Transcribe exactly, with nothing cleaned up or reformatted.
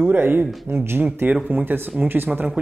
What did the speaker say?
Dura aí um dia inteiro com muita, muitíssima tranquilidade.